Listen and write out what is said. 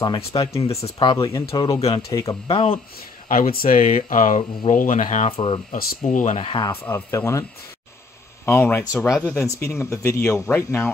So I'm expecting this is probably in total going to take about, I would say, a roll and a half or a spool and a half of filament. Alright, so rather than speeding up the video right now,